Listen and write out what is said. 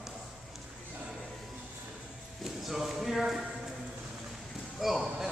So from here, boom.